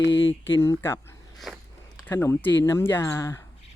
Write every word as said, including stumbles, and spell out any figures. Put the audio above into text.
กินกับ ขนมจีนน้ำยา